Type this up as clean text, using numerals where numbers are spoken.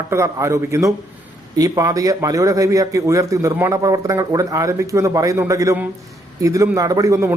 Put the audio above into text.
നാട്ടുകാർ ആരോപിക്കുന്നു. ഈ പാതയെ മലയോര ഹൈവേയാക്കി ഉയർത്തി നിർമ്മാണ പ്രവർത്തനങ്ങൾ ഉടൻ ആരംഭിക്കുമെന്ന് പറയുന്നുണ്ടെങ്കിലും ഇതിലും നടപടിയൊന്നും.